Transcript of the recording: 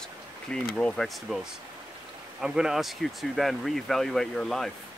Clean raw vegetables. I'm going to ask you to then reevaluate your life.